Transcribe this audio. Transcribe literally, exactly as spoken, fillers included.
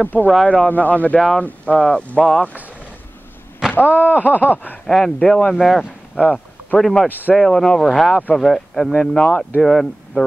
Simple ride on the on the down uh, box. Oh, and Dylan there, uh, pretty much sailing over half of it and then not doing the